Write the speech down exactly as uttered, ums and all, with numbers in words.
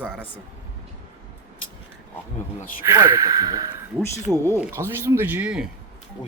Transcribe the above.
알았어. 아, 그러면 그럼 나 씻고 가야 될 것 같은데. 뭘 씻어? 가서 씻으면 되지. 어,